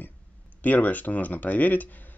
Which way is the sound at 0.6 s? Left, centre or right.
Left.